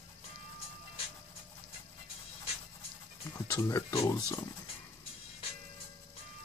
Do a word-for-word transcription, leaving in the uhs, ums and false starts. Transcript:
Not to let those um,